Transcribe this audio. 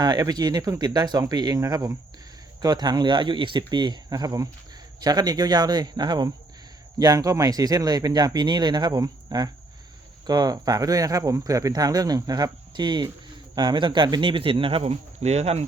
LPG นี่เพิ่งติดได้ 2 ปีเองนะครับผม ก็ถังเหลืออายุอีก 10 ปีนะครับผม ใช้กันอีกยาวๆเลยนะครับผม ยางก็ใหม่สี่เส้นเลยเป็นยางปีนี้เลยนะครับผมนะ ก็ฝากไว้ด้วยนะครับผมเผื่อเป็นทางเลือกหนึ่งนะครับ ที่ไม่ต้องการเป็นหนี้เป็นสินนะครับผมหรือท่าน